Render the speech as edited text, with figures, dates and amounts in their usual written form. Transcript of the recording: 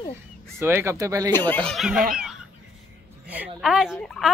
सोए कब थे पहले ये बताओ। आज।